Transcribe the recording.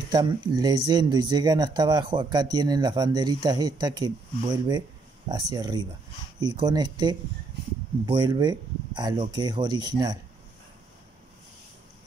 Están leyendo y llegan hasta abajo, acá tienen las banderitas esta que vuelve hacia arriba y con este vuelve a lo que es original.